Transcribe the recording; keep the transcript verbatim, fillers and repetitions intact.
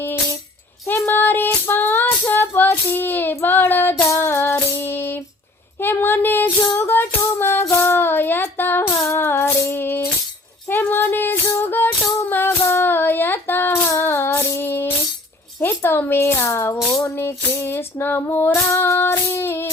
હે મારે પાંચ પતિ બળધારી, હે મને જુગટુમાં ગયા તારી, હે મને જુગટુમાં ગયા તારી. હે તમે આવો ને કૃષ્ણ મુરારી.